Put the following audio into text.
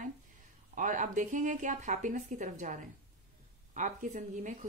और आप देखेंगे कि आप हैप्पीनेस की तरफ जा रहे हैं, आपकी जिंदगी में।